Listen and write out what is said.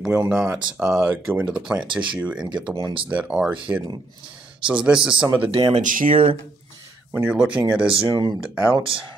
Will not go into the plant tissue and get the ones that are hidden. So this is some of the damage here when you're looking at a zoomed out.